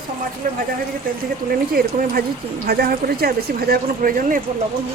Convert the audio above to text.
সব মাছগুলো ভাজা হয়ে গেছে, তেল থেকে তুলে নিচ্ছি। এরকমই ভাজা হয়ে করেছি, আর বেশি ভাজার কোনো প্রয়োজন নেই। এরপর লবণ।